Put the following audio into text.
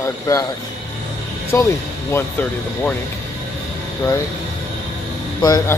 Back. It's only 1:30 in the morning, right? But I